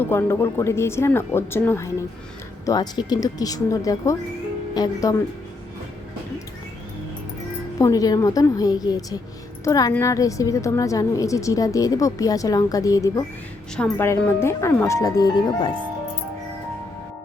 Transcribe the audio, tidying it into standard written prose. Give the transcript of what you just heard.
গন্ডগোল করে দিয়েছিলাম না, ওর জন্য হয় নাই। তো আজকে কিন্তু কি সুন্দর দেখো একদম পনিরের মতন হয়ে গিয়েছে। তো রান্নার রেসিপি তো তোমরা জানো, এই যে জিরা দিয়ে দেবো, পেঁয়াজ লঙ্কা দিয়ে দিব সম্বারের মধ্যে, আর মশলা দিয়ে দিব, বাস।